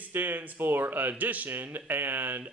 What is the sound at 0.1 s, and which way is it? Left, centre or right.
Speech, right.